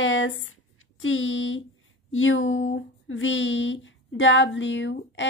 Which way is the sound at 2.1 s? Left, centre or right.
Left.